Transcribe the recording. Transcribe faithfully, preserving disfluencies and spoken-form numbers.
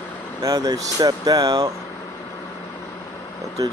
Now they've stepped out, but they're